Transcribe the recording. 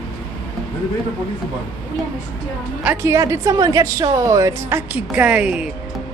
Na nimeita polisi bwana. Aki, yeah, did someone get shot? Aki guy.